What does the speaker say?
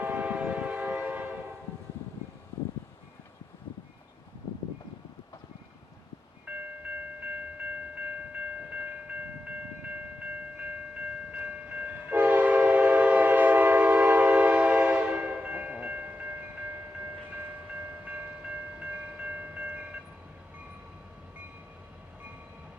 Uh-oh.